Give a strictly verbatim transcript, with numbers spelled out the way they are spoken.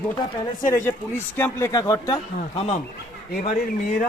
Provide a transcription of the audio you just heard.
গোটা প্যালেসের এই যে পুলিশ ক্যাম্প লেখা ঘরটা, হামাম, এবারের মেয়েরা।